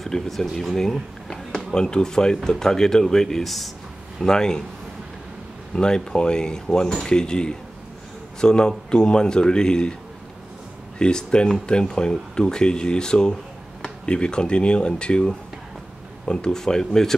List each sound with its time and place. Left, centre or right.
0.0 s speech: centre
1.7 s speech: centre
5.8 s speech: centre
11.0 s speech: centre